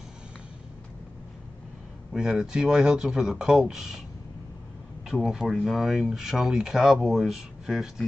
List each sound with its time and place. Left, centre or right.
2.1 s speech: centre
5.2 s speech: centre